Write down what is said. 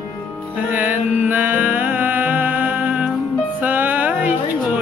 แผ่นน้ำสายช